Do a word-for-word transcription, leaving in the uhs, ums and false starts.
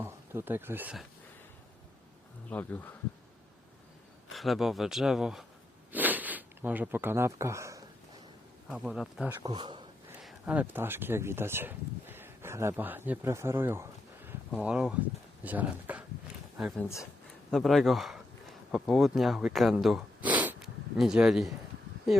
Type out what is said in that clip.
O, tutaj ktoś se zrobił chlebowe drzewo. Może po kanapkach albo dla ptaszków. Ale ptaszki, jak widać, chleba nie preferują. Wolą ziarenka. Tak więc dobrego popołudnia, weekendu, niedzieli. I